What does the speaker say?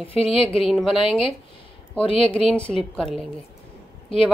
फिर ये ग्रीन बनाएंगे और ये ग्रीन स्लिप कर लेंगे। ये।